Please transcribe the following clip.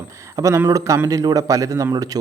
അപ്പോൾ നമ്മളോട് കമൻറ്റിലൂടെ പലരും നമ്മളോട്